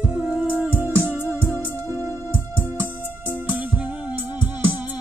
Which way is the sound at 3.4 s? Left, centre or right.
Right.